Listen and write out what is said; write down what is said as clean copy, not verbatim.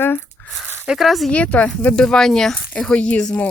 Якраз є те вибивання егоїзму.